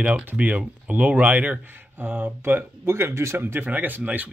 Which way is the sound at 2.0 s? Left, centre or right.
Right.